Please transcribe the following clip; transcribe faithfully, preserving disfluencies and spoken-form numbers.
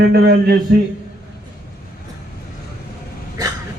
రెండు వేలు చేసి.